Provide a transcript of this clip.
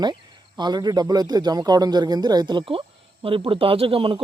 Already డబ్బులు అయితే జమ కావడం జరిగింది రైతులకు. మరి ఇప్పుడు తాజాగా మనకు